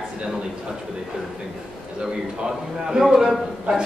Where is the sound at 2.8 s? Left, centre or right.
Centre.